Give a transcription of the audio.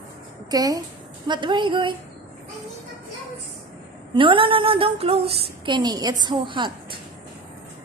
Okay? But where are you going? I need to close. No, no, no, no, don't close, Kenny. It's so hot.